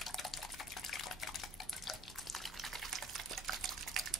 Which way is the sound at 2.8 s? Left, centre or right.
Right.